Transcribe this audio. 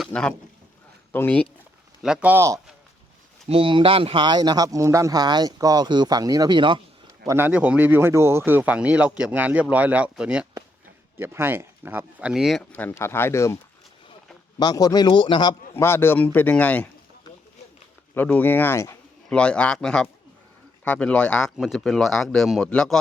นะครับ ตรงนี้ แล้วก็ มุมด้านท้ายนะครับ มุมด้านท้ายก็คือฝั่งนี้นะพี่เนาะวันนั้นที่ผมรีวิวให้ดูก็คือฝั่งนี้เราเก็บงานเรียบร้อยแล้ว ตัวเนี้ย เก็บให้นะครับ อันนี้แผ่นฝาท้ายเดิม บางคนไม่รู้นะครับ ว่าเดิมเป็นยังไง เราดูง่ายๆ รอยอาร์คนะครับ ถ้าเป็นรอยอาร์คมันจะเป็นรอยอาร์คเดิมหมด แล้วก็